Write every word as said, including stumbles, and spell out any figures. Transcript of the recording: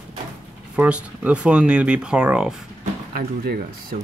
First, the phone need to be powered off. 按住这个手。